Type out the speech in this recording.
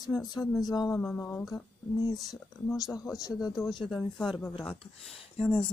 Sad me zvala mama Olga, možda hoće da dođe da mi farba vrata. Ja ne znam.